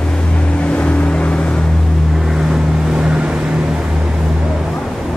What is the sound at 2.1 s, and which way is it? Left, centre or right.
Vehicle, centre.